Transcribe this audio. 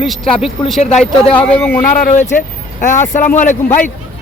Traffic পুলিশের দায়িত্ব দেওয়া হবে এবং ওনারা রয়েছে। আসসালামু আলাইকুম ভাই।